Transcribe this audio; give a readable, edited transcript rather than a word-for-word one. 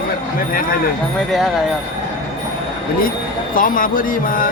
ไม่แพ้ใครเลย ยังไม่แพ้ใครครับ วันนี้ซ้อมมาเพื่อที่มา